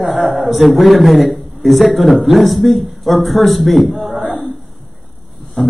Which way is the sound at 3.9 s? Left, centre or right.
Right.